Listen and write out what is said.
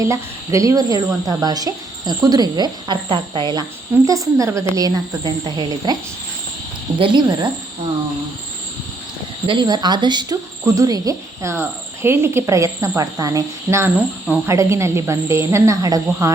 ಇಲ್ಲ, ಗಲಿವರ್ ಹೇಳುವಂಥ ಭಾಷೆ ಕುದುರೆಗೆ ಅರ್ಥ ಆಗ್ತಾ ಇಲ್ಲ. ಇಂಥ ಸಂದರ್ಭದಲ್ಲಿ ಏನಾಗ್ತದೆ ಅಂತ ಹೇಳಿದರೆ, ಗಲಿವರ್ ಆದಷ್ಟು ಕುದುರೆಗೆ ಹೇಳಲಿಕ್ಕೆ ಪ್ರಯತ್ನ ಪಡ್ತಾನೆ, ನಾನು ಹಡಗಿನಲ್ಲಿ ಬಂದೆ, ನನ್ನ ಹಡಗು.